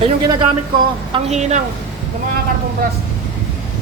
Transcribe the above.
Yan yung ginagamit ko, panghinang ng mga carbon brush.